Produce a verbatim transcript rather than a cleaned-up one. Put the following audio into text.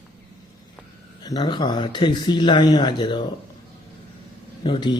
နောက်တစ်ခါထိပ်စီးလိုင်းကကျတော့တို့ဒီ။